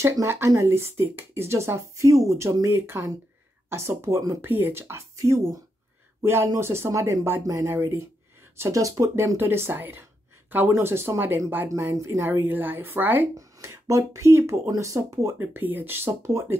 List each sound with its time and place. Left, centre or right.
0.0 s speech: right
7.7 s speech: right
9.4 s a woman's voice: right
11.9 s speech: right
12.3 s a woman's voice: right
13.4 s speech: right